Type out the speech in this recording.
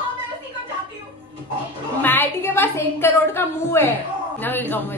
मैं उसी को चाहती हूँ। मैडी के पास 1 करोड़ का मुंह है।